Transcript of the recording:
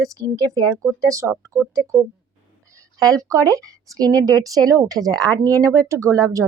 স্কিনকে ফেয়ার করতে, সফট করতে খুব হেল্প করে, স্কিনের ডেড সেলও উঠে যায়। আর নিয়ে নেবো একটু গোলাপ জল।